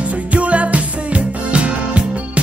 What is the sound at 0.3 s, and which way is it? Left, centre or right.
Music, right.